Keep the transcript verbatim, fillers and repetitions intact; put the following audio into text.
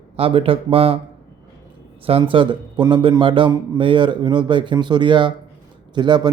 આ બેઠકમાં સાંસદ પૂનમબેન માડમ, મેયર વિનોદભાઈ ખીમસુરિયા, જિલ્લા.